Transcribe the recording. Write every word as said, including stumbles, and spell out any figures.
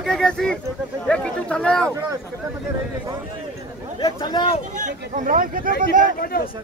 एक थल्ले आओ, एक थल्ले आओ। कितने बंदे?